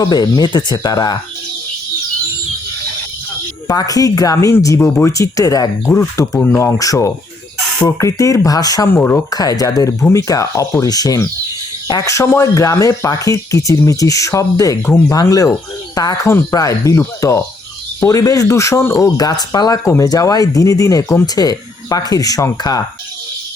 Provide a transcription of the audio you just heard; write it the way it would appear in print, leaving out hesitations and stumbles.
মেতেছে তারা। পাখি গ্রামীণ জীববৈচিত্র্যের এক গুরুত্বপূর্ণ অংশ। প্রকৃতির ভারসাম্য রক্ষায় যাদের ভূমিকা অপরিসীম। একসময় গ্রামে পাখির কিচিরমিচির শব্দে ঘুম ভাঙলেও তা এখন প্রায় বিলুপ্ত। পরিবেশ দূষণ ও গাছপালা কমে যাওয়ায় দিনে দিনে কমছে পাখির সংখ্যা।